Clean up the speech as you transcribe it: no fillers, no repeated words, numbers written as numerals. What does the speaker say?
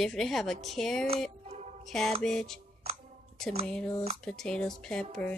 They have a carrot, cabbage, tomatoes, potatoes, pepper,